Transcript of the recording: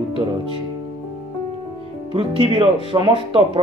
ଉତ୍ତର ଅଛି। ପୃଥିବୀର ସମସ୍ତ।